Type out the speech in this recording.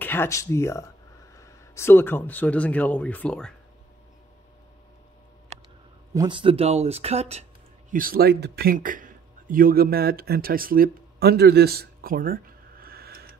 Catch the silicone so it doesn't get all over your floor. Once the dowel is cut, you slide the pink yoga mat anti-slip under this corner.